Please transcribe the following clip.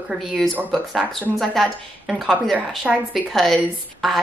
Reviews or Bookstacks or things like that and copy their hashtags, because I